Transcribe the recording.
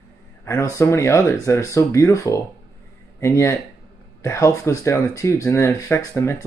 I know so many others that are so beautiful, and yet the health goes down the tubes, and then it affects the mental.